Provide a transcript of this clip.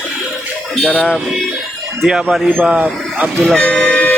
যারা দিয়াবাড়ি বা আবদুল্লাহ।